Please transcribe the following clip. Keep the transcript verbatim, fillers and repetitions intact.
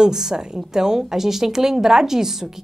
Então, a gente tem que lembrar disso, que